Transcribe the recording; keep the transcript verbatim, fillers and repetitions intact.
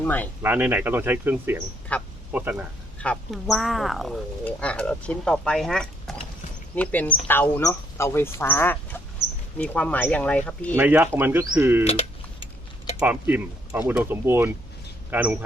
ใหม่ ร้านไหนๆก็ต้องใช้เครื่องเสียง ครับ โฆษณา ครับ Wow. โอ้โหอ่ะแล้วชิ้นต่อไปฮะ นี่เป็นเตาเนาะเตาไฟฟ้า มีความหมายอย่างไรครับพี่ นัยยะของมันก็คือ ความอิ่ม ความอุดมสมบูรณ์ การหุง